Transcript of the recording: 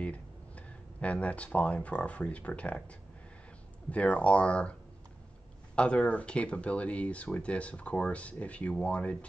And that's fine for our FreezeProtect. There are other capabilities with this, of course, if you wanted.